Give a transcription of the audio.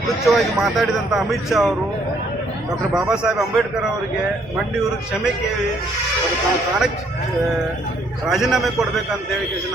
ತುಚ್ಛವಾಗಿ ಮಾತಾಡಿದಂಥ ಅಮಿತ್ ಶಾ ಅವರು ಡಾಕ್ಟರ್ ಬಾಬಾ ಸಾಹೇಬ್ ಅಂಬೇಡ್ಕರ್ ಅವರಿಗೆ ಮಂಡಿಯೂರು ಕ್ಷಮೆ ಕೇಳಿ ಅದು ತಮ್ಮ ಸ್ಥಾನಕ್ಕೆ ರಾಜೀನಾಮೆ ಕೊಡಬೇಕಂತ ಹೇಳಿ.